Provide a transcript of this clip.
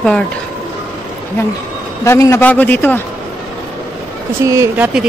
Boulevard. Yan. Daming nabago dito ah. Kasi dati